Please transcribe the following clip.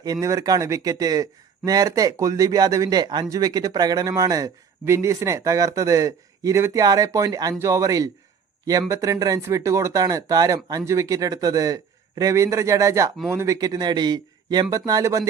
എന്നിവർക്കാണ് വിക്കറ്റ്. നേരത്തെ കുൽദീപ് യാദവിന്റെ 5 വിക്കറ്റ് പ്രകടനമാണ് വിൻഡീസിനെ തകർത്തത്. 26.5 ഓവറിൽ 82 റൺസ് വിട്ടുകൊടുത്താണ് താരം 5 വിക്കറ്റ് എടുത്തത്. രവീന്ദ്ര ജഡേജ 3 വിക്കറ്റ് നേടി. 84 പന്തിൽ.